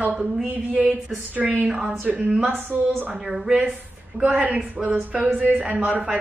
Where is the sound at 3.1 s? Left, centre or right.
Centre.